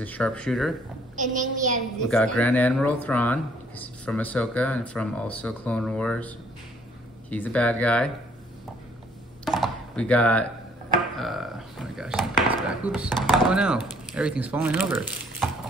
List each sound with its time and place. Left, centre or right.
0.0 s speech: centre
1.1 s child singing: right
2.0 s speech: centre
9.4 s a sound: centre
11.1 s speech: centre